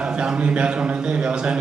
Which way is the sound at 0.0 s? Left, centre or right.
Centre.